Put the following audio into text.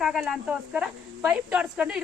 ಆಗಲ್ಲ ಅಂತೋಸ್ಕರ ಪೈಪ್ ತೋಡಿಸ್ಕೊಂಡು.